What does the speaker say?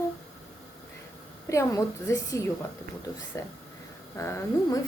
Прямо от засіювати буду все. Ну, ми